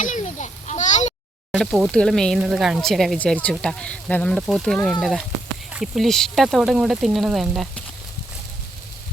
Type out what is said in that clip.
നമ്മുടെ പോത്തുകൾ മേയുന്നത് കാണിച്ചു തരാൻ വിചാരിച്ചു കേട്ടാ. ഇതാ നമ്മുടെ പോത്തുകൾ വേണ്ടതാ. ഈ പുല്ല് ഇഷ്ടത്തോടും കൂടെ തിന്നണത് വേണ്ട.